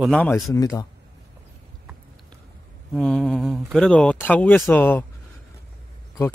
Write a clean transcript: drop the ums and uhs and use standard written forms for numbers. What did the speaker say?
남아 있습니다. 그래도 타국에서 그